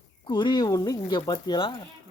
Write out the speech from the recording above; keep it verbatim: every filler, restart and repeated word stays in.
குருவி ஒன்று இங்கே பார்த்தீங்களா?